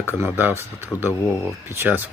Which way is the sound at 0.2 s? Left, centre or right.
Right.